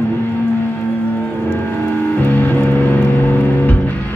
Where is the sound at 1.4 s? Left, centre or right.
Left.